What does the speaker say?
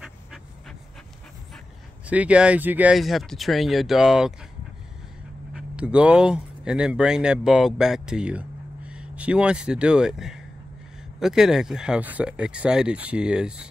See guys, you guys have to train your dog to go and then bring that ball back to you. She wants to do it. Look at her, how excited she is.